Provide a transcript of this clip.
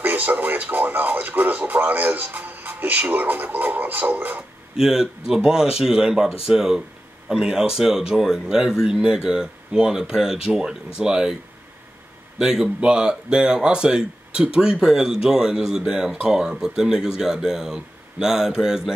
Based on the way it's going now, as good as LeBron is, his shoe I don't think will ever outsell them. Yeah, LeBron shoes ain't about to sell. I mean, outsell Jordans. Every nigga want a pair of Jordans. Like, they could buy, damn, I say 2-3 pairs of Jordans is a damn car, but them niggas got damn 9 pairs.